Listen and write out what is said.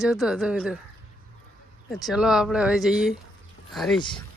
જતો હતો મિત્રો. ચલો, આપણે હવે જઈએ હારીજ.